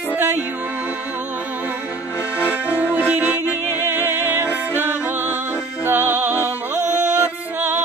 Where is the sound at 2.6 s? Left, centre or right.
Left.